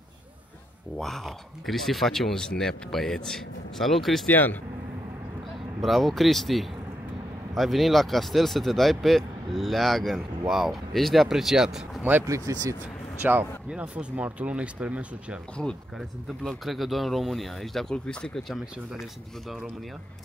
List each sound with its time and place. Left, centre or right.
0.9 s speech: centre
4.3 s speech: left
5.8 s speech: centre
12.0 s speech: right
12.5 s speech: right
13.2 s speech: right
13.7 s speech: right
16.4 s speech: centre
17.9 s speech: centre